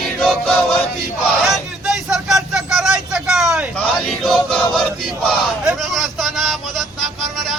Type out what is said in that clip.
या निर्दयी सरकारचं करायचं काय? पूरग्रस्तांना मदत नाकारणाऱ्या.